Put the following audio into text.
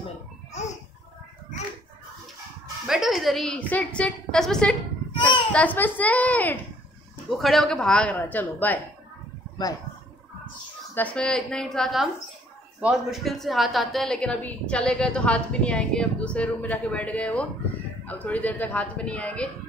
बैठो इधर ही, sit sit तस्मे seat तस्मे seat. वो खड़े होके भाग रहा है। चलो बाय बाय। तस्मे इतना ही था काम, बहुत मुश्किल से हाथ आते हैं, लेकिन अभी चले गए तो हाथ भी नहीं आएंगे। अब दूसरे रूम में जाके बैठ गए वो, अब थोड़ी देर तक हाथ में नहीं आएंगे।